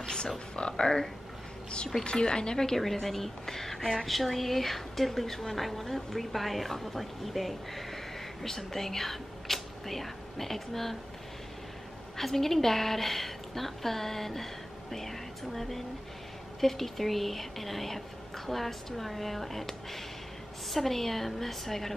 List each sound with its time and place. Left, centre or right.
0.0 s a sound: centre
0.6 s a woman's voice: left
12.2 s a woman's voice: centre